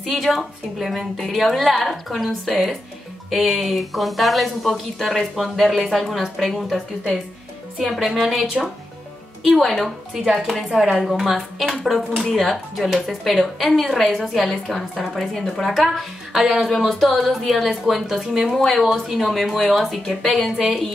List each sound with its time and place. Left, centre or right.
0.0 s speech: centre
7.8 s speech: centre
10.2 s speech: centre
10.5 s speech: centre